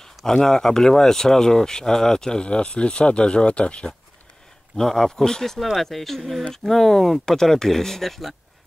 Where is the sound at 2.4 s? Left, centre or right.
Left.